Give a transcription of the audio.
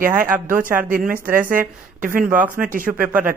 है। आप 2-4 दिन में इस तरह से टिफिन बॉक्स में टिश्यू पेपर रख।